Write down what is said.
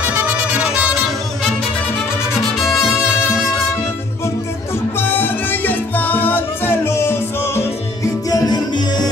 Porque tus padres ya están celosos y tienen miedo.